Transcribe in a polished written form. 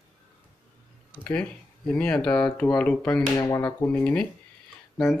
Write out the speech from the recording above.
Oke, ini ada dua lubang ini yang warna kuning ini. Nanti